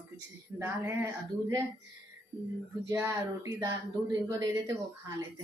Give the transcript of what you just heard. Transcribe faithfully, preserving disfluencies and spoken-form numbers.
कुछ नहीं, दाल है और दूध है, भुजिया रोटी दाल दूध इनको दे देते, वो खा लेते।